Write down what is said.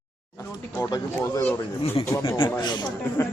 ഫോട്ടോക്ക് pose ചെയ്ത് തുടങ്ങി. ഇപ്പോഴാണ് ഓണായി വന്നത്.